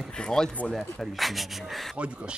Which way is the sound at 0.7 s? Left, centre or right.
Centre.